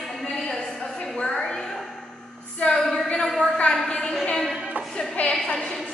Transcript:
And then he goes, okay, where are you? So you're going to work on getting him to pay attention.